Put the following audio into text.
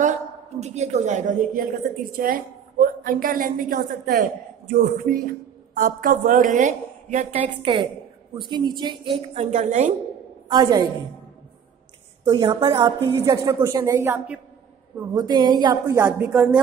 Indicate हो जाएगा। देखिए हल्का सा तिरछा है। और अंडरलाइन में क्या हो सकता है, जो भी आपका वर्ड है या टेक्स्ट है उसके नीचे एक अंडरलाइन आ जाएगी। तो यहाँ पर आपके ये जो एक्स्ट्रा क्वेश्चन है ये आपके होते हैं, ये आपको याद भी करने हैं।